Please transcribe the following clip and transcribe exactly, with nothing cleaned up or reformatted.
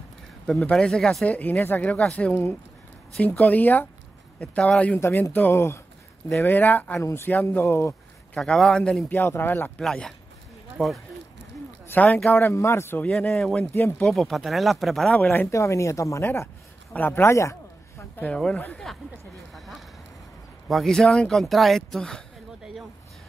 Pues me parece que hace, Ginesa, creo que hace un cinco días estaba el ayuntamiento de Vera anunciando que acababan de limpiar otra vez las playas. Pues, saben que ahora en marzo viene buen tiempo, pues para tenerlas preparadas, porque la gente va a venir de todas maneras a la playa. Pero bueno. La gente se viene para acá. Pues aquí se van a encontrar esto. El botellón.